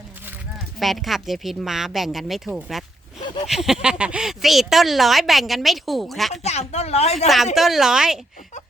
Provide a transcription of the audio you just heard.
แฟนคลับยายพินมาแบ่งกันไม่ถูกแล้ว สี่ต้นร้อยแบ่งกันไม่ถูกละ มันสามต้นร้อย สามต้นร้อย